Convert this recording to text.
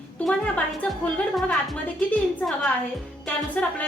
तुम्हाला या बाहीचा खोलगट भाग आतमध्ये किती इंच हवा आहे त्यानुसार आपल्याला.